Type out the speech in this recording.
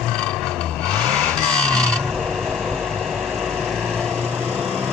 (no speech)